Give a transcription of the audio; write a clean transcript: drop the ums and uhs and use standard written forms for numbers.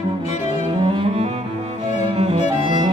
(no speech)